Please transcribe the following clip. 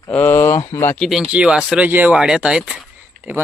बाकी त्यांची वासरं जे वाड्यात आहेत ते पण.